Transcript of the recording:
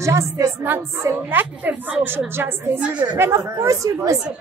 Justice, not selective social justice, then of course you're going to